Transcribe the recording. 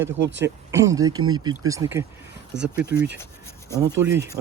Знаєте, хлопці, деякі мої підписники запитують: "Анатолій,